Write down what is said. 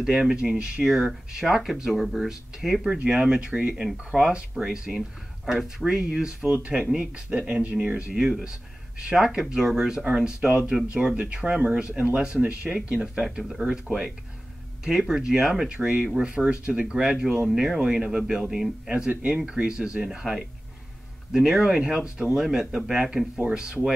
Damaging shear, shock absorbers, taper geometry, and cross bracing are three useful techniques that engineers use. Shock absorbers are installed to absorb the tremors and lessen the shaking effect of the earthquake. Taper geometry refers to the gradual narrowing of a building as it increases in height. The narrowing helps to limit the back and forth sway.